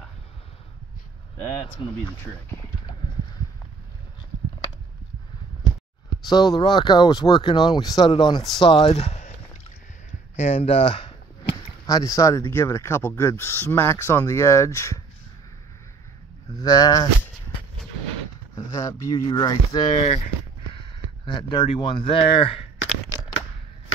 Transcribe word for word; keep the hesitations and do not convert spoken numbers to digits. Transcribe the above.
That's gonna be the trick. So the rock I was working on, we set it on its side, and uh, I decided to give it a couple good smacks on the edge. That, that beauty right there, that dirty one there.